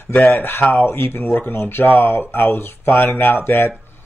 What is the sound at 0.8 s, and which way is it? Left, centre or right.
Speech, left.